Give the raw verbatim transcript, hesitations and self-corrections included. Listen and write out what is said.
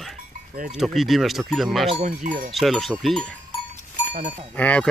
Sto qui, dimmi, sto qui le massimo. Se lo sto qui. Ah, ok.